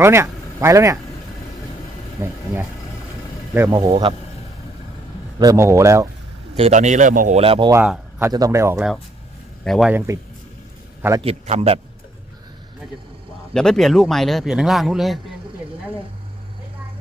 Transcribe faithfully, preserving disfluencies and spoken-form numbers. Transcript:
แล้วเนี่ย ไปแล้วเนี่ย นี่เป็นไง เริ่มโมโหครับ เริ่มโมโหแล้ว คือตอนนี้เริ่มโมโหแล้ว เพราะว่าเขาจะต้องได้ออกแล้ว แต่ว่ายังติดภารกิจทำแบบ เดี๋ยวไปเปลี่ยนลูกใหม่เลย เปลี่ยนข้างล่างนู้นเลย เปลี่ยนก็เปลี่ยนอยู่นั่นเลย